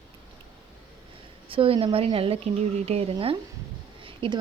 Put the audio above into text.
So இந்த மாதிரி நல்லா கிண்டி விட்டுக்கிட்டே இருங்க. இது.